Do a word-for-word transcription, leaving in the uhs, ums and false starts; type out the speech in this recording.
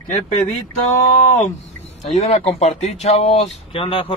¡Qué pedito! Ayúdenme a compartir, chavos. ¿Qué onda, Jorge?